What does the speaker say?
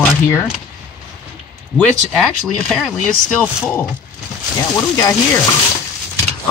Here, which actually apparently is still full. Yeah, what do we got here?